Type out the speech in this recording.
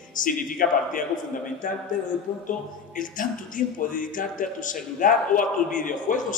Significa para ti algo fundamental, pero de pronto el tanto tiempo de dedicarte a tu celular o a tus videojuegos.